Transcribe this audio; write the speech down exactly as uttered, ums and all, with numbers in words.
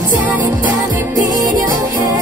짜릿함이 필요해.